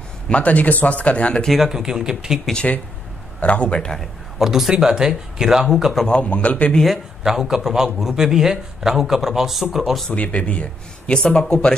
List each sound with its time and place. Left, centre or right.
0.3 s speech: left
1.7 s a man's voice: centre
3.3 s speech: left
4.4 s a man's voice: centre
4.7 s a man's voice: centre
6.0 s speech: left
7.2 s a man's voice: centre
10.1 s speech: left